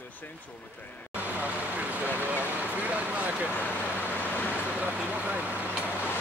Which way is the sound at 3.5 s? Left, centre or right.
Left.